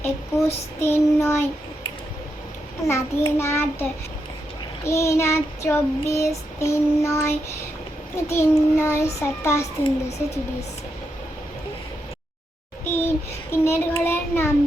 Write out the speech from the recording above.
21, 3 9, না, 3 8, 3 8 24, 3 9, 3 9 27, 3 10 30। 3, তিনের ঘরের নাম।